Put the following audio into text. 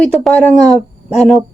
Ito parang ano,